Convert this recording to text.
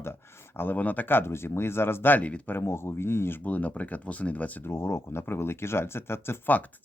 Але вона така, друзі. Ми зараз далі від перемоги у війні, ніж були, наприклад, восени 22-го року. На превеликий жаль, це факт.